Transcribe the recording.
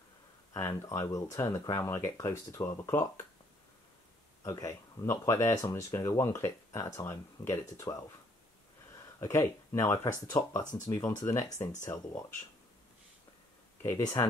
And I will turn the crown when I get close to 12 o'clock. Okay, I'm not quite there, so I'm just going to go one click at a time and get it to 12. Okay, now I press the top button to move on to the next thing to tell the watch. Okay, this hand